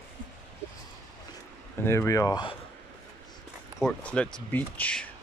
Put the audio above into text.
And here we are, Portelet Beach.